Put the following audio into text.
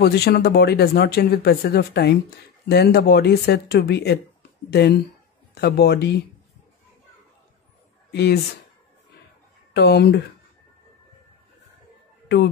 Position of the body does not change with passage of time, then the body is said to be at, then the body is termed to